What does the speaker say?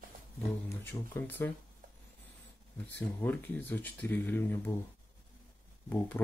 Был значок в конце. Максим Горький за 4 гривни був.